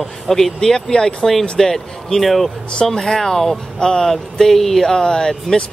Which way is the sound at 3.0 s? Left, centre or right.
Centre.